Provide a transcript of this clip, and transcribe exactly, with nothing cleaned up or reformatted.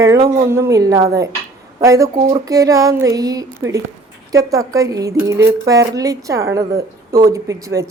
വെള്ളമൊന്നുമില്ലാതെ, അതായത് കൂർക്കയിൽ ആ നെയ്യ് പിടിക്കത്തക്ക രീതിയിൽ പെരളിച്ചാണിത് യോജിപ്പിച്ച് വെച്ചത്.